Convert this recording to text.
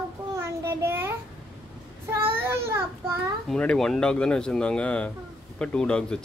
வந்தது சொல்லுங்கப்பா. முன்னாடி ஒன் டாக் தானே வச்சுருந்தாங்க, இப்போ டூ டாக்ஸ்.